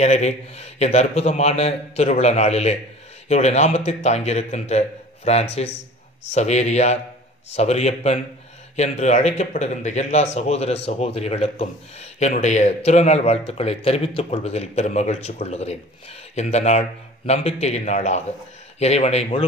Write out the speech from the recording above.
எனவே இந்த அற்புதமான திருவிழா நாளிலே இவருடைய நாமத்தை தாங்கியிருக்கின்ற பிரான்சிஸ், சவேரியார், சவரியப்பன் என்று அழைக்கப்படுகின்ற எல்லா சகோதர சகோதரிகளுக்கும் என்னுடைய திருநாள் வாழ்த்துக்களை தெரிவித்துக் கொள்வதில் பெரும் மகிழ்ச்சி கொள்ளுகிறேன். இந்த நாள் நம்பிக்கையின் நாளாக இறைவனை முழு